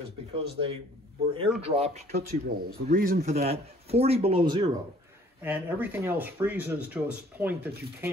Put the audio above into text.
Is because they were airdropped Tootsie Rolls. The reason for that, 40 below zero, and everything else freezes to a point that you can't.